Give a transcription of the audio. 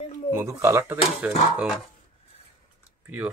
মধুর কালারটা দেখেছো, একদম পিওর।